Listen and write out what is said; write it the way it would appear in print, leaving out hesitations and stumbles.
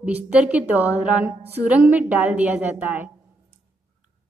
बिस्तर के दौरान सुरंग में डाल दिया जाता है।